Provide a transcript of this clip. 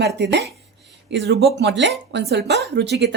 ಮರ್ತಿದ್ದೆ. ಇದು ರುಬ್ಬೋಕ್ ಮೊದಲೇ ಒಂದು ಸ್ವಲ್ಪ ರುಚಿಗೆ.